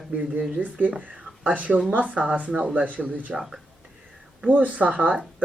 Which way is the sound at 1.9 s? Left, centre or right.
Right.